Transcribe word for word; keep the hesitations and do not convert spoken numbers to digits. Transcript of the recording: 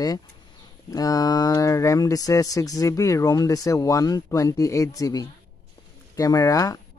RAM দিছে six G B, ৰম দিছে one twenty eight G B, camera.